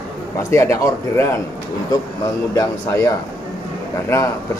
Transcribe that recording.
Pasti ada orderan untuk mengundang saya karena.